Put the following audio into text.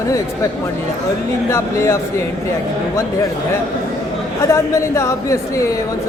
Expect ಮಾಡಲಿಲ್ಲ. ಅಲ್ಲಿಂದ play ಆಫ್ಸ್ಗೆ entry ಆಗಿದ್ದು ಒಂದು ಹೇಳಿದ್ರೆ, ಅದಾದಮೇಲಿಂದ ಆಬ್ವಿಯಸ್ಲಿ ಒಂದು.